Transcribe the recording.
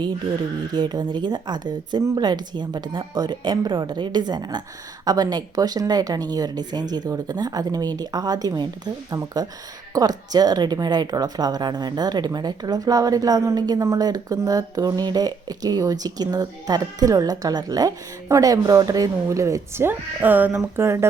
വീണ്ടും ഒരു വീഡിയോ ആയിട്ട് വന്നിരിക്കുന്നത്. അത് സിമ്പിളായിട്ട് ചെയ്യാൻ പറ്റുന്ന ഒരു എംബ്രോയ്ഡറി ഡിസൈനാണ്. അപ്പോൾ നെക്ക് പോർഷനിലായിട്ടാണ് ഈ ഒരു ഡിസൈൻ ചെയ്ത് കൊടുക്കുന്നത്. അതിന് വേണ്ടി ആദ്യം വേണ്ടത് നമുക്ക് കുറച്ച് റെഡിമെയ്ഡായിട്ടുള്ള ഫ്ലവറാണ് വേണ്ടത്. റെഡിമെയ്ഡായിട്ടുള്ള ഫ്ലവർ ഇല്ലാന്നുണ്ടെങ്കിൽ നമ്മൾ എടുക്കുന്ന തുണിയുടെ യോജിക്കുന്ന തരത്തിലുള്ള കളറിലെ നമ്മുടെ എംബ്രോയ്ഡറി നൂല് വെച്ച് നമുക്ക്.